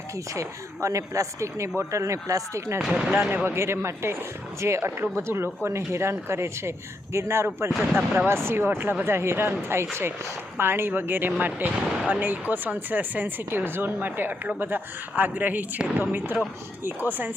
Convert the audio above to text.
રાખી છે અને પ્લાસ્ટિકની બોટલને, પ્લાસ્ટિકના ઝબલાને વગેરે માટે જે આટલું બધું લોકોને હેરાન કરે છે. ગિરનાર ઉપર જતા પ્રવાસીઓ આટલા બધા હેરાન થાય છે પાણી વગેરે માટે અને eco sensitive zone માટે આટલો બધા આગ્રહી છે. તો મિત્રો, ઇકો.